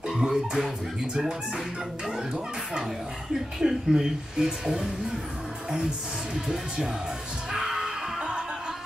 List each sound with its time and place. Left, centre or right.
0.1 s music: centre
2.0 s music: centre
3.5 s speech: centre
4.5 s music: right
6.3 s speech: centre
7.5 s a sound: centre